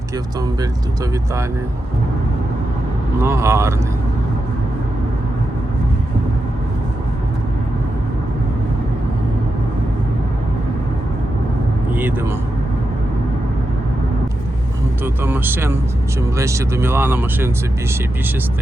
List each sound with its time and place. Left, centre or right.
3.2 s speech: centre
11.9 s a man's voice: centre
15.0 s speech: centre